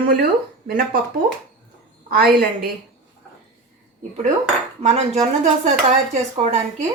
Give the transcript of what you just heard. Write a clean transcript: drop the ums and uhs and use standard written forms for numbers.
మినుములు, మినపప్పు, ఆయిల్ అండి. ఇప్పుడు మనం జొన్న దోశ తయారు చేసుకోవడానికి.